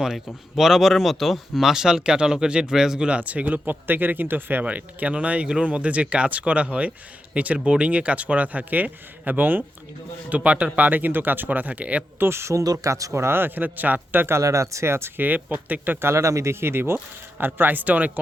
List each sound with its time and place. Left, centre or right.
0.5 s speech: centre
3.1 s speech: right
4.6 s speech: right
10.2 s speech: right
10.8 s speech: right
12.2 s speech: right
13.3 s speech: right
14.3 s speech: right
15.2 s speech: right
16.0 s speech: right
17.3 s speech: right